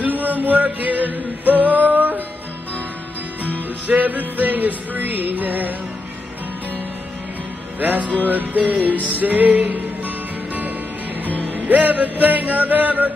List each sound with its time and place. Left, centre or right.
0.0 s music: right
3.5 s music: right
7.8 s music: right